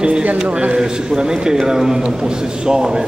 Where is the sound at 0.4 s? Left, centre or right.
Right.